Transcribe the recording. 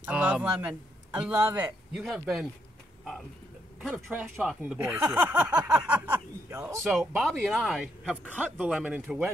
I love lemon. I love it. You have been kind of trash talking the boys here. So Bobby and I have cut the lemon into wedges.